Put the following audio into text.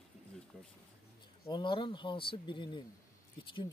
These persons. Onların hansı birinin itkin.